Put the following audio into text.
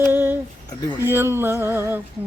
അടിപൊളി. എല്ലാം.